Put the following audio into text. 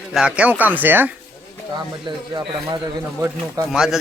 એટલે આ કેવું કામ છે? હે? કામ એટલે આપણા માતાજીનું મઢનું કામ. માતા.